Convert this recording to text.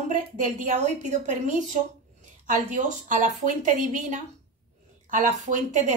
Nombre del día de hoy pido permiso al Dios, a la fuente divina, a la fuente de